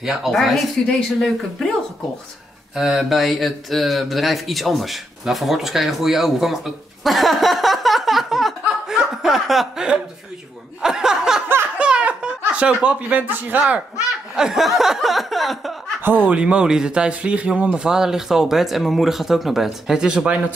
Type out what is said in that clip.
Ja, altijd. Waar heeft u deze leuke bril gekocht? Bij het bedrijf Iets Anders. Nou, van wortels krijg je goede ogen. Maar... Komt een vuurtje voor me. Zo pap, je bent een sigaar. Holy moly, de tijd vliegt, jongen. Mijn vader ligt al op bed en mijn moeder gaat ook naar bed. Het is al bijna